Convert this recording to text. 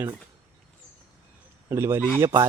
കണ്ടില്ലേ, വലിയ.